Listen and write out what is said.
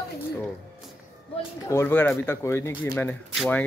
तो कॉल वगैरह अभी तक कोई नहीं की मैंने, वो आएंगे।